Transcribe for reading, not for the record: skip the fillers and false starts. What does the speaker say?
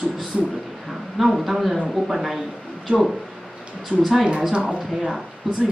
煮素的给他。那我当然，我本来就煮菜也还算 OK 啦，不至于。